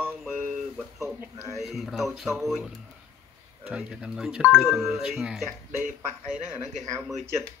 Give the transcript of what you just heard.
មើលវត្ថុហើយតូចតូច ចង់និយាយថាមើលជិតឬក៏មើលឆ្ងាយ ចាក់ដេប៉ាក់អីហ្នឹងអាហ្នឹងគេហៅមើលជិត។